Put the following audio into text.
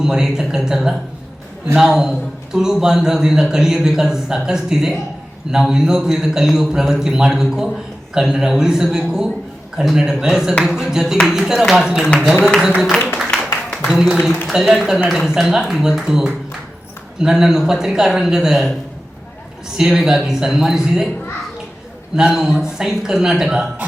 ಮರೆಯತಕ್ಕಂಥಲ್ಲ. ನಾವು ತುಳು ಬಾಂಧವರಿಂದ ಕಲಿಯಬೇಕಾದ ಸಾಕಷ್ಟಿದೆ. ನಾವು ಇನ್ನೊಬ್ಬರಿಂದ ಕಲಿಯುವ ಪ್ರವೃತ್ತಿ ಮಾಡಬೇಕು. ಕನ್ನಡ ಉಳಿಸಬೇಕು, ಕನ್ನಡ ಬೆಳೆಸಬೇಕು, ಜೊತೆಗೆ ಇತರ ಭಾಷೆಗಳನ್ನು ಗೌರವಿಸಬೇಕು. ಡೊಂಬಿವಲಿ ಕಲ್ಯಾಣ ಕರ್ನಾಟಕ ಸಂಘ ಇವತ್ತು ನನ್ನನ್ನು ಪತ್ರಿಕಾ ರಂಗದ ಸೇವೆಗಾಗಿ ಸನ್ಮಾನಿಸಿದೆ. ನಾನು ಸಂಯುಕ್ತ ಕರ್ನಾಟಕ.